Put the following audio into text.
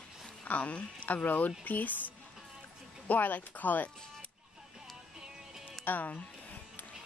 A road piece, or I like to call it.